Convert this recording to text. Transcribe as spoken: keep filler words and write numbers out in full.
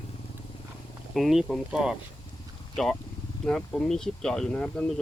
ตรงนี้ผมก็ เจาะนะครับ ผมมีคลิปเจาะอยู่นะครับท่านผู้ชม